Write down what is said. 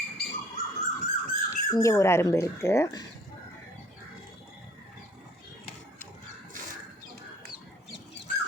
இங்கே ஒரு அரும்பு இருக்குது.